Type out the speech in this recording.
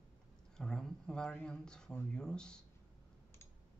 Rum variant, 4 euros.